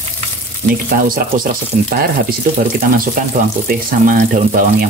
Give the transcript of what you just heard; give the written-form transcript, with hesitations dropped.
Ini kita usrak-usrak sebentar, habis itu baru kita masukkan bawang putih sama daun bawang yang